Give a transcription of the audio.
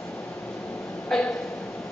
はい。